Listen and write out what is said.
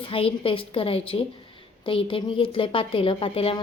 Fine paste करायची. तर इथे मी घेतलं आहे पातेलं. पातेल्यामध्ये.